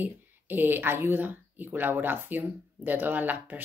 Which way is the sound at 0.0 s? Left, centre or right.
Right.